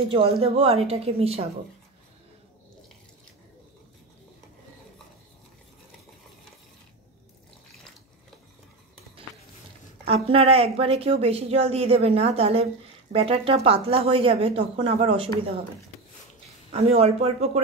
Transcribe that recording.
জল দেবো আর এটাকে মিশাবো। আপনারা একবারে কেউ বেশি জল দিয়ে দেবেন না, তাহলে ব্যাটারটা পাতলা হয়ে যাবে, তখন আবার অসুবিধা হবে। আমি অল্প অল্প করে।